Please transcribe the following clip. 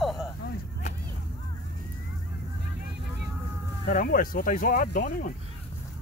Caramba, ué, só tá isolado, hein, mano.